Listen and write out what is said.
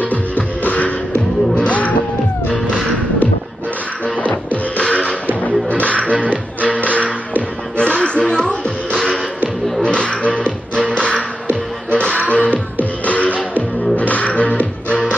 30秒。